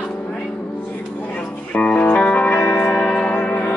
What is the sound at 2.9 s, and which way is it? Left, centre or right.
Music, centre.